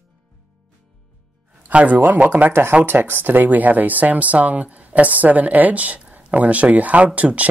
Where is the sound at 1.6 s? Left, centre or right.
Right.